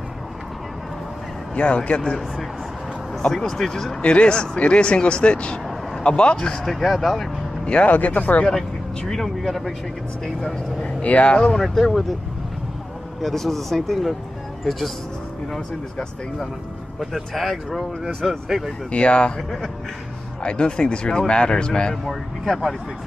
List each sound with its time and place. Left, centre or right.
1.5 s speech: left
4.0 s speech: left
6.3 s speech: centre
7.6 s speech: left
7.9 s speech: left
8.5 s speech: centre
10.8 s speech: left
11.5 s speech: centre
13.2 s speech: centre
18.9 s speech: left
20.4 s speech: centre
22.0 s speech: centre